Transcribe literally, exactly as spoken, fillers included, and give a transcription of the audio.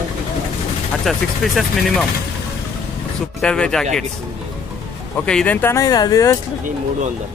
అచ్చా, six pieces minimum. Super wear jackets. Okay, ఇదెంతనా ఇది? అది ఇది మూడు వందలు.